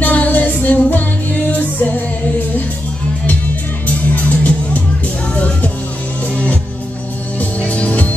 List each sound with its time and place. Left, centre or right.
0.0 s music: left
3.8 s music: left